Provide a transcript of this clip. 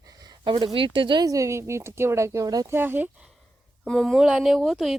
આપણે બીટ જોઈ જોઈવી, બીટ કેવડા કેવડા થયા છે. આમાં મૂળા ને એવું હતું એ.